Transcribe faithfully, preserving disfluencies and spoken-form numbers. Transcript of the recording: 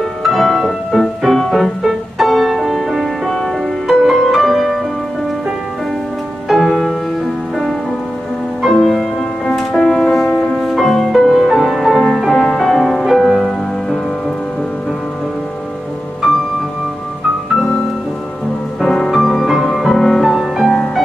(no speech)